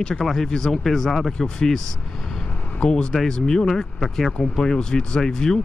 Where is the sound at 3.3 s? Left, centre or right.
Centre.